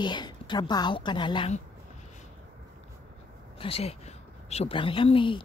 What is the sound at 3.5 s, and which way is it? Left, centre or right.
Speech, left.